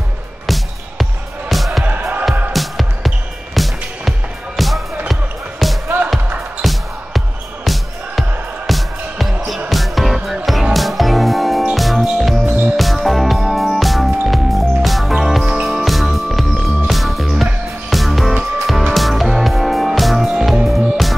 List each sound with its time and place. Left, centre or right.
1.5 s music: centre
1.9 s music: right
2.5 s music: centre